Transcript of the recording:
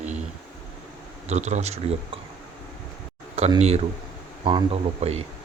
ధృతరాష్ట్రుడి యొక్క కన్నీరు పాండవులపై.